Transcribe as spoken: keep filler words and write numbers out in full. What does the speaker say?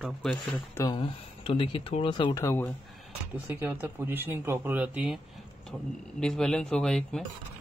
आपको ऐसे रखता हूँ तो देखिए थोड़ा सा उठा हुआ है, तो उससे क्या होता है पोजीशनिंग प्रॉपर हो जाती है। तो डिसबैलेंस होगा एक में।